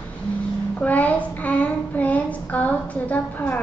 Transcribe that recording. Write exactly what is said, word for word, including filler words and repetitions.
Grace and Prince go to the park.